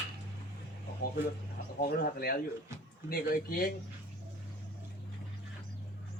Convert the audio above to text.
เอาของขึ้นรถ เอาของขึ้นรถหักแล้วอยู่ ที่นี่ก็ไอ้เก้ง